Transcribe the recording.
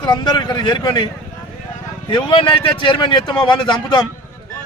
అందరూ ఇక్కడ చేరుకొని ఎవరినైతే చైర్మన్ చేస్తామో వాళ్ళని చంపుతాం.